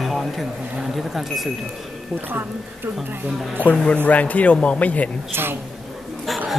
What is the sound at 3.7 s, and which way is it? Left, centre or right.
Speech, centre.